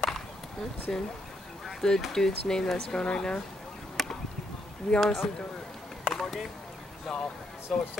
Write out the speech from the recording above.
Soon. The dude's name that's going right now. We honestly don't. One more game? No. So it's.